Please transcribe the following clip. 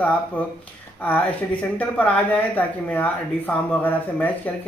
आप study centre पर आ जाएं ताकि मैं डी फार्म वगैरह से मैच करके।